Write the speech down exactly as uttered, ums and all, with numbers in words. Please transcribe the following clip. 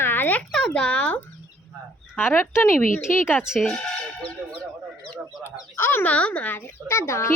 আরেকটা দাও। আরও একটা নিবি? ঠিক আছে। ও মা, আরেকটা দাও।